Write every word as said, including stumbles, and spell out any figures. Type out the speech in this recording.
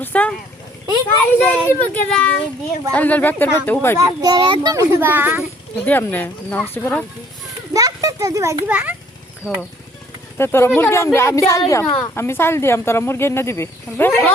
চাল ডাল ব্যাগটার ব্যাগটা উপায় দিয়াম নে না হচ্ছে। ডাক্তারটা দিবা দিবা। হ্যাঁ, তা তোরা মুরগি আনবি, আমি চাল দিয়াম, আমি চাল দিয়াম, তোরা মুরগি এনে দিবি।